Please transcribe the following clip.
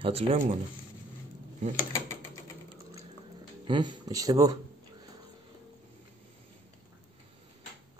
Hatırlıyor musun bunu? Hı? Hı? İşte bu.